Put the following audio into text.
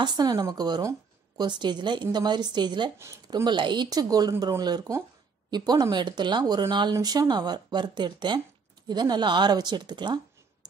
வாசனை நமக்கு வரும் ஒரு ஸ்டேஜில். இந்த மாதிரி ஸ்டேஜில் ரொம்ப லைட்டு கோல்டன் ப்ரௌனில் இருக்கும். இப்போது நம்ம எடுத்துடலாம். ஒரு 4 நிமிஷம் நான் வறுத்து எடுத்தேன். இதை நல்லா ஆற வச்சு எடுத்துக்கலாம்.